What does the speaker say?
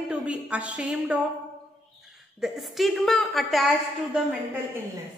To be ashamed of. The stigma attached to the mental illness.